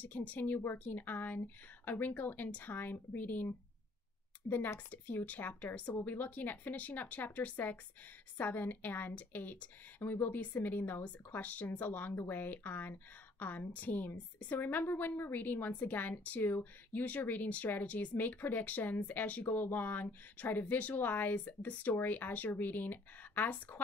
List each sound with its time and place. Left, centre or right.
0.0 s a woman's voice: left
4.7 s a woman's voice: left